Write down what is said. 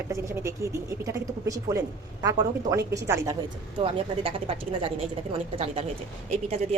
একটা জিনিস আমি দেখিয়ে দিই, এই পিঠাটা কিন্তু খুব বেশি ফোলেনি, তারপরেও কিন্তু অনেক বেশি জালিদার হয়েছে। তো আমি আপনাদের দেখাতে পারছি কিনা জানি না, এই যে দেখেন অনেকটা জালিদার হয়েছে। এই পিঠা যদি